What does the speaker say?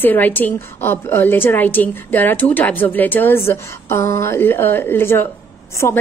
Writing, letter writing. There are two types of letters, letter formal.